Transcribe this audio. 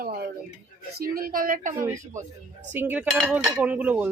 ভালো লাগে। সিঙ্গেল কালারটা আমার বেশি পছন্দ। সিঙ্গেল কালার বলতে কোনগুলো বল?